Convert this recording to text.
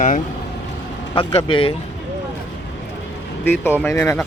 Paggabi, dito may.